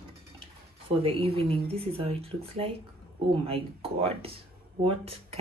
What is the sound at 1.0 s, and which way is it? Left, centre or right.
Speech, right.